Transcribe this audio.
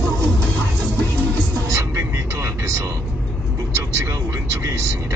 300m 앞에서 목적지가 오른쪽에 있습니다.